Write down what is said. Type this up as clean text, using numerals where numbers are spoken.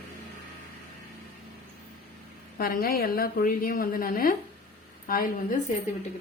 பாருங்க, எல்லா குழியிலையும் வந்து நான் ஆயில் வந்து சேர்த்து விட்டுக்கிட்டேன்.